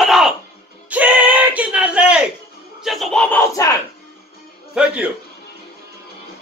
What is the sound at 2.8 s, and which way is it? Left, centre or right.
Battle cry, centre.